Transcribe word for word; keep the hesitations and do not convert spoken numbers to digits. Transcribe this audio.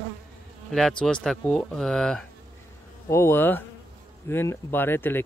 Leațul ăsta cu uh, ouă în baretele.